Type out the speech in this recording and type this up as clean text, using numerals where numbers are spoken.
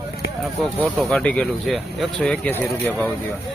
અને કોઈ ખોટો કાઢી ગયેલું છે. 181 રૂપિયા ભાવ થયો.